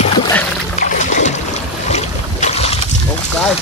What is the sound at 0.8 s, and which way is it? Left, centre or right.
Boat, left.